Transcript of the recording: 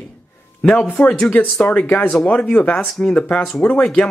Now, before I do get started, guys, a lot of you have asked me in the past, where do I get